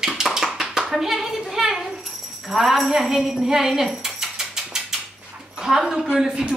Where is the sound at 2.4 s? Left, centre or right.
Centre.